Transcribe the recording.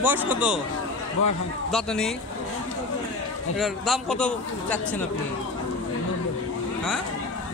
বয়স কত? দাঁতনি। এটার দাম কত চাচ্ছেন আপনি? হ্যাঁ?